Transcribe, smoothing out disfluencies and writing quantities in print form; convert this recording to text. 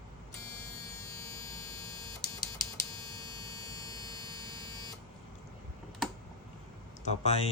ต่อไป